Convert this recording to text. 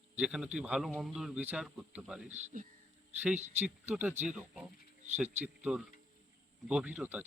যেখানে তুই ভালো মন্দর বিচার করতে পারিস, সেই চিত্তটা যেরকম, সে চিত্তর গভীরতা।